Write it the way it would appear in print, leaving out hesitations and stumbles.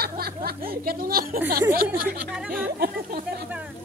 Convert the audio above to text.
Katunga.